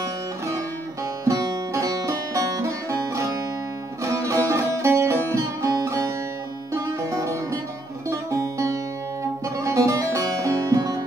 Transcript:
(no speech)